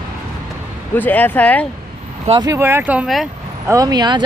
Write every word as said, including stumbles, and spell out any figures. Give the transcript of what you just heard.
कुछ ऐसा है, काफ़ी बड़ा टॉम है। अब हम यहाँ।